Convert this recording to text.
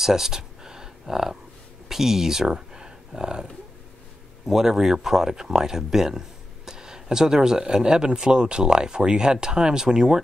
Processed peas or whatever your product might have been. And so there was an ebb and flow to life where you had times when you weren't